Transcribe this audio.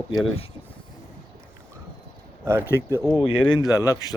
Yere düştü. Erkek de o yere indiler la kuşlar.